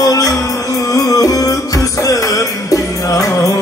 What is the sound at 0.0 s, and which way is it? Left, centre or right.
Music, left.